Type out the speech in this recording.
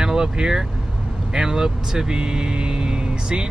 Antelope here, antelope to be seen.